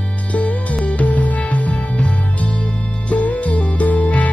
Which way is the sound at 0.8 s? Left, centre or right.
Left.